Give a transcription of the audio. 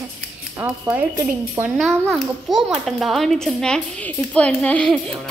நான் fire cutting பண்ணாமல் அங்கே போக மாட்டேன்டான்னு சொன்னேன். இப்போ என்ன?